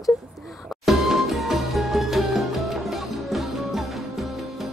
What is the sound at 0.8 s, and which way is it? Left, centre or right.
Music, centre.